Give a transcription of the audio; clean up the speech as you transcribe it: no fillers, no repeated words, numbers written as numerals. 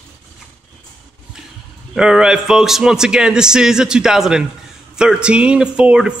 All right, folks, once again, this is a 2013 Ford